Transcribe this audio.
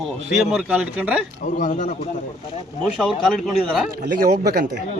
CM ಅವ್ರ ಕಾಲು ಇಟ್ಕೊಂಡ್ರೆ ಅವ್ರಿಗೂ ಅನುದಾನ ಕೊಡ್ತಾರೆ. ಬಹುಶಃ ಅವ್ರು ಕಾಲು ಇಟ್ಕೊಂಡಿದಾರ. ಅಲ್ಲಿಗೆ ಹೋಗ್ಬೇಕಂತೆ.